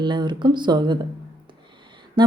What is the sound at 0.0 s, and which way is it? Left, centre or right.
Speech, centre.